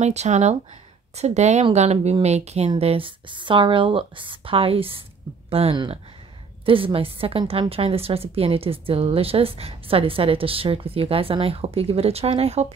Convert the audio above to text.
My channel. Today I'm gonna be making this sorrel spice bun. This is my second time trying this recipe and it is delicious, so I decided to share it with you guys, and I hope you give it a try and I hope